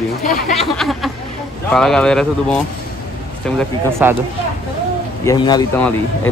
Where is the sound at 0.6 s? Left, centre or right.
Centre.